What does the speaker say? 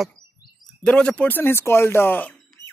There was a person, he's called